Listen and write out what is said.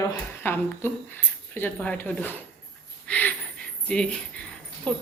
আৰু আমটো ফ্ৰিজত ভৰাই থৈ দিওঁ। যি।